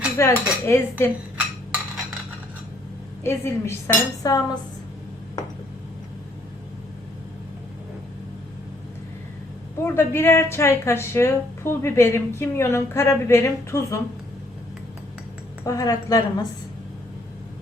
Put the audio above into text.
Güzelce ezdim. Ezilmiş sarımsağımız. Burada birer çay kaşığı pul biberim, kimyonum, karabiberim, tuzum, baharatlarımız.